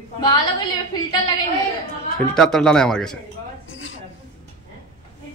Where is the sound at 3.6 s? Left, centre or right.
Left.